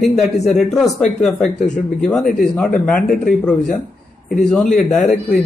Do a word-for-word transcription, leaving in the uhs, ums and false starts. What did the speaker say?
Think that is a retrospective effect should be given. It is not a mandatory provision. It is only a directory.